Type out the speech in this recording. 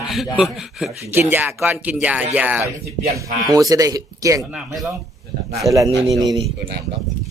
กินยาก่อน กินยา ยา ไปมันสิเปลี่ยนผ้า หูสิได้เกลี้ยง เอาน้ำให้เรา ใช่ละ นี่ นี่ นี่ นี่ เออ น้ำแล้ว